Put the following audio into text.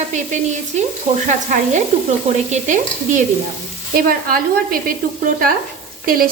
পেঁপে নিয়েছি, খোসা ছাড়িয়ে টুকরো করে কেটে দিয়ে দিলাম। এবার আলু আর পেঁপের টুকরোটা তেলের